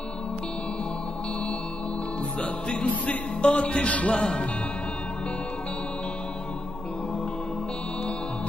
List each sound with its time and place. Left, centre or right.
3.1 s music: left
4.1 s speech: left